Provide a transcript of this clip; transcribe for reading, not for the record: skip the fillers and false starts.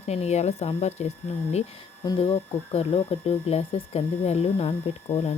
నేను ఇవాళ సాంబార్ చేస్తున్నానండి. ముందుగా ఒక కుక్కర్లో ఒక 2 గ్లాసెస్ కందిబ్యాళ్ళు నానబెట్టుకోవాలండి.